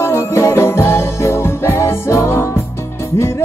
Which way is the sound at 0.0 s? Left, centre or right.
Left.